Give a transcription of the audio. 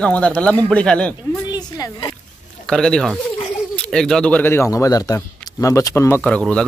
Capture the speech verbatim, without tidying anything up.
दिखाऊंगा धरता, ला मूंगफली खा ले। करके दिखाऊं, एक जादू करके दिखाऊंगा भाई धरता। मैं बचपन में करा करूँ था।